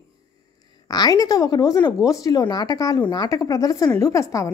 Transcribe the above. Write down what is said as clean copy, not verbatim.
ఆయనతో ఒక రోజున గోష్ఠిలో నాటకాలు, నాటక ప్రదర్శనలు ప్రస్తావన.